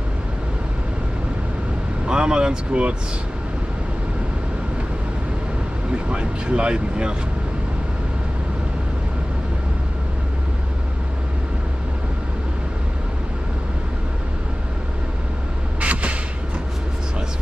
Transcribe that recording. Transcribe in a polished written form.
Einmal ganz kurz mich mal entkleiden hier. Das heißt,